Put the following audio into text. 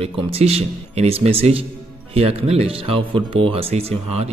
Competition. In his message, he acknowledged how football has hit him hard.